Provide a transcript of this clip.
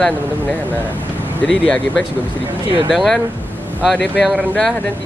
Teman-teman ya. Nah, jadi di AG Bikes juga bisa dicicil dengan DP yang rendah dan.